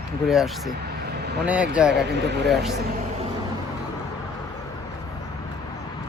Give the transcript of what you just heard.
ঘুরে আসছি, অনেক জায়গা কিন্তু ঘুরে আসছি।